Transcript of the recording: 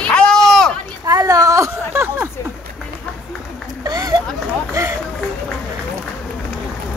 Hallo! Hallo!